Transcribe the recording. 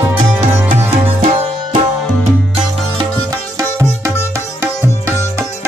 (no speech)